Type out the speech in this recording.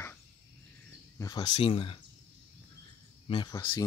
Me fascina. Me fascina.